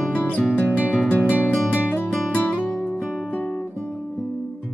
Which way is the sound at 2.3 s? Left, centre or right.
Left.